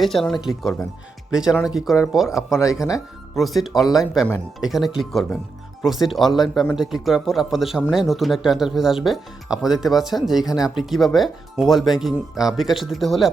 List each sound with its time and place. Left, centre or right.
0.0 s speech: centre